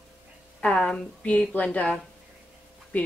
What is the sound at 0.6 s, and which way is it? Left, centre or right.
Speech, centre.